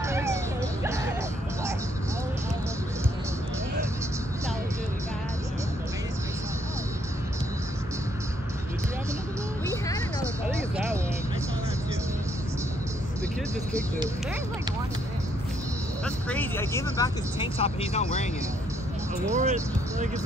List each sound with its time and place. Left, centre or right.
0.0 s cat: centre
0.8 s music: centre
16.3 s speech: centre
19.3 s speech: centre